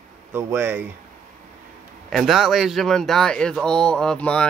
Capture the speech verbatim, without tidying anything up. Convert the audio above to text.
the way. And that, ladies and gentlemen, that is all of my